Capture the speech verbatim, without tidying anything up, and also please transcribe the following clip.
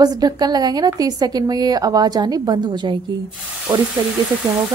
बस ढक्कन लगाएंगे ना, तीस सेकंड में ये आवाज़ आनी बंद हो जाएगी। और इस तरीके से क्या होगा।